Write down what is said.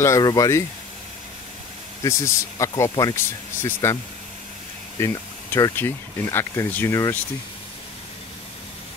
Hello everybody. This is aquaponics system in Turkey, in Akdeniz University.